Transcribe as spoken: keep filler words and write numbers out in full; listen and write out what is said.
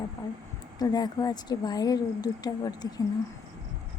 ব্যাপার। তো দেখো আজকে বাইরে রোদ্দুরটা একবার দেখে নাও।